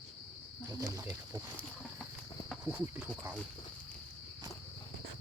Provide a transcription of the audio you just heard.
เจอกันเรื่อยๆครับผม โอ้โหเป็นขาวๆ